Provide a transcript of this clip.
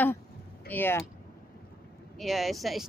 Yeah. Yeah, it's